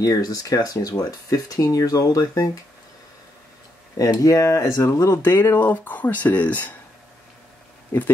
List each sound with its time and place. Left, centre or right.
0.0 s speech: left
4.0 s speech: left; by 6.7 s centre